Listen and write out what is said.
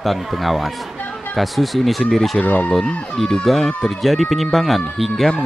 Pengawas. Kasus ini sendiri, Syederalun, diduga terjadi penyimpangan hingga.